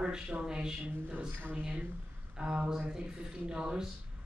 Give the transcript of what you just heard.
Average donation that was coming in was, I think, $15.